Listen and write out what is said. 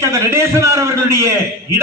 நடேசனார் அவர்களுடைய.